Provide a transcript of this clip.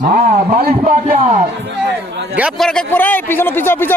হ্যাঁ, বালিশ বাজার। গ্যাপ করে, গ্যাপ করে, পিছনে পিছনে পিছনে।